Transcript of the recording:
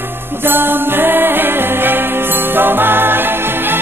Da me. Domani.